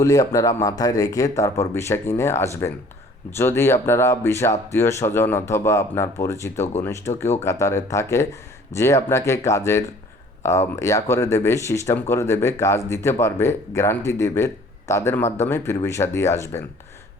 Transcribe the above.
আপনারা মাথায় রেখে তারপর ভিসা কিনে আসবেন। যদি আপনারা ভিসা আত্মীয় স্বজন অথবা আপনার পরিচিত ঘনিষ্ঠ কেউ কাতারে থাকে, যে আপনাকে কাজের ইয়া করে দেবে, সিস্টেম করে দেবে, কাজ দিতে পারবে, গ্যারান্টি দেবে, তাদের মাধ্যমে ফির ভিসা দিয়ে আসবেন।